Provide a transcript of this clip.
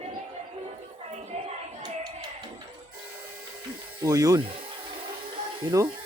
Oh, yun. Yun oh.